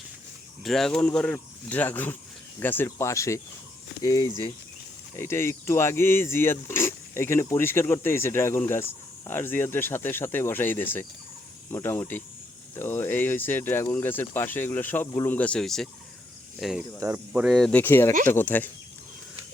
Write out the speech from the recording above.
Dragon ঘরের dragon গাছের পাশে এই যে এইটা একটু আগেই জিয়াদ এখানে পরিষ্কার করতে এসেছে ড্রাগন গাছ, আর জিয়াদের সাথে সাথে বসাই দিয়েছে মোটামুটি। তো এই হয়েছে ড্রাগন গাছের পাশে, এগুলো সব গুলুম গাছে হয়েছে। এই তারপরে দেখি আর একটা কোথায়।